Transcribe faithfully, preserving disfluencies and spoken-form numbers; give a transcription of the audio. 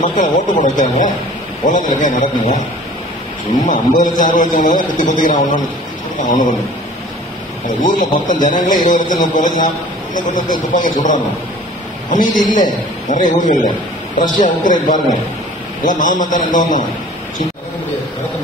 மக்களை ஓட்டு போட வைக்கிறாங்க. உலகத்துல எங்கேயா நடக்குங்க? சும்மா ஐம்பது லட்சம் அறுபது லட்சம் குத்தி குத்திக்கிறான். ஒண்ணு ஒண்ணு ஒண்ணு அந்த ஊர்ல மொத்தம் ஜனங்களே இருபது லட்சம் முப்பது லட்சம் இந்த கொண்டு வந்து துப்பாக்கி சொல்றாங்க. அமைதி இல்லை நிறைய ஊர்கள்ல. ரஷ்யா உக்ரைன் பாருங்க, எல்லாம் மாமத்தான எங்க வந்தோம். முடியாது.